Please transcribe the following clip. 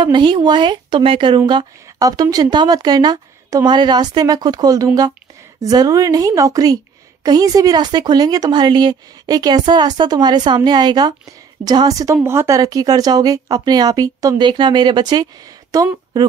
नहीं हुआ है तो मैं करूंगा। अब तुम चिंता मत करना, तुम्हारे रास्ते मैं खुद खोल दूंगा। जरूरी नहीं नौकरी, कहीं से भी रास्ते खुलेंगे तुम्हारे लिए। एक ऐसा रास्ता तुम्हारे सामने आएगा जहां से तुम बहुत तरक्की कर जाओगे अपने आप ही। तुम देखना मेरे बच्चे, तुम।